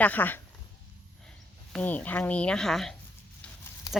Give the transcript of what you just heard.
อะค่ะ นี่ทางนี้นะคะ จะ